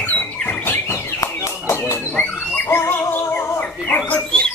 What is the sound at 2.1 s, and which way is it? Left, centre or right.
Music, left.